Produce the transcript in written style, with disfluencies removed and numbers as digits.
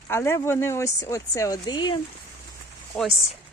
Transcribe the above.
Але вони ось оце один, ось.